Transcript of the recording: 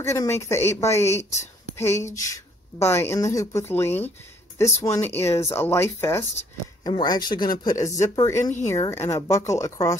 We're going to make the 8x8 page by In the Hoop with Lee. This one is a LifeVest, and we're actually going to put a zipper in here and a buckle across.